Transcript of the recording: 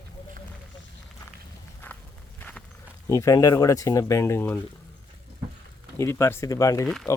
ఈ ఫెండర్ కూడా చిన్న బెండింగ్ ఉంది. ఇది పరిస్థితి బండిది.